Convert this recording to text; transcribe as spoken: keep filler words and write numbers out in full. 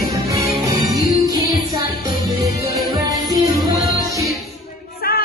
You can't stop the river as it rushes.